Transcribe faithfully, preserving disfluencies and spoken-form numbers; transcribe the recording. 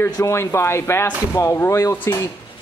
Joined by basketball royalty.